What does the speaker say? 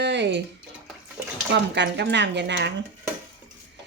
ย พร้อมกันกับน้ำยานาง